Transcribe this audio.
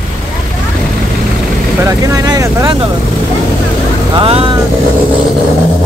Pero aquí no hay nadie esperándolo. Ah.